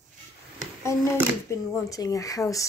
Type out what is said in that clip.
I know you've been wanting a house.